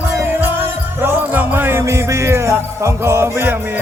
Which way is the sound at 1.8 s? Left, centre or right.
Right.